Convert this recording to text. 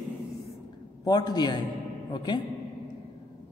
Pot दिया है, okay.